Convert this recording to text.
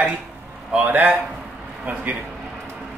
All that. Let's get it.